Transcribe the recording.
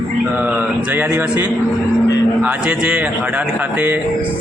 જય આદિવાસી. આજે જે હડાદ ખાતે